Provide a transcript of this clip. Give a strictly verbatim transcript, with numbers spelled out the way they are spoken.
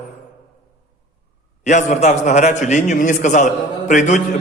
Я звертався на гарячу лінію, мені сказали, прийдуть.